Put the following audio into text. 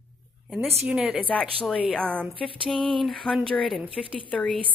And this unit is actually 1,553